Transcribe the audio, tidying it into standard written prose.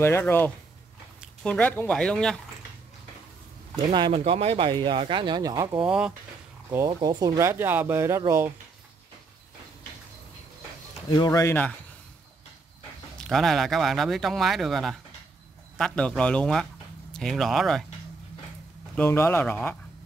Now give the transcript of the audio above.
Red Full Red cũng vậy luôn nha. Bữa nay mình có mấy bầy cá nhỏ nhỏ của Full Red với AB Red Ivory nè. Cái này là các bạn đã biết trống máy được rồi nè, tách được rồi luôn á, hiện rõ rồi, tương đối là rõ.